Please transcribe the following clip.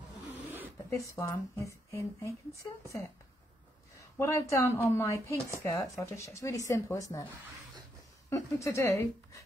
But this one is in a concealed zip. What I've done on my pink skirts, I'll just show, it's really simple, isn't it? To do.